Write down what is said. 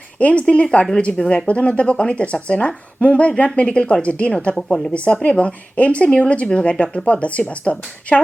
AIIMS দিল্লির cardiology বিভাগের প্রধান অধ্যাপক অনিতা সাক্সেনা, মুম্বাইয়ের গ্রান্ট মেডিকেল কলেজের ডিন অধ্যাপক পল্লবী সাপরে এবং এইমসের নিউরোলজি বিভাগের ডক্টর পদ্মা শ্রীবাস্তব।